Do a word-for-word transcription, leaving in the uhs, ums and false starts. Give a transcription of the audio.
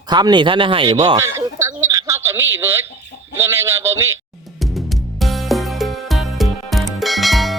คำนี่ท่านได้ให้บ่ มันคือสัญญาเฮาก็มีเบิดบ่แม่นว่าบ่มี